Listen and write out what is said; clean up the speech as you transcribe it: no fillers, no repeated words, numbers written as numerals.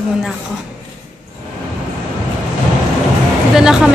Muna ako. Dito na kami.